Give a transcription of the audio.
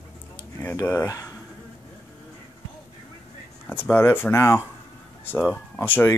And that's about it for now. So I'll show you.